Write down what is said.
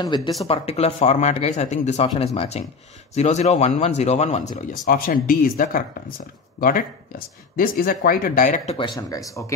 With this particular format, guys, I think this option is matching. 00110110. Yes, option D is the correct answer. Got it? Yes. This is a quite a direct question, guys. Okay.